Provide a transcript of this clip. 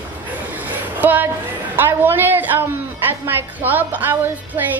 But I wanted, at my club, I was playing.